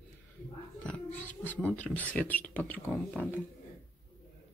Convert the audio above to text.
Так, сейчас посмотрим свет, что по-другому падал.